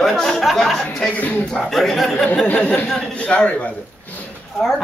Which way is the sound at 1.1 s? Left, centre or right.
Left.